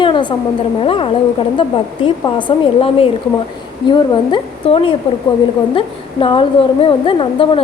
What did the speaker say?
சம்பந்தர் மேலே அளவு கடந்த பக்தி பாசம் எல்லாமே இருக்குமா. இவர் வந்து தோணியப்பர் கோவிலுக்கு வந்து நாள்தோறுமே வந்து நந்தவன.